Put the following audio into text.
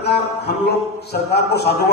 हम लोग सरकार को साधुवाद।